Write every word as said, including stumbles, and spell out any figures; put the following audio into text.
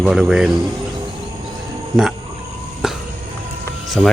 บริเวณณ สมัย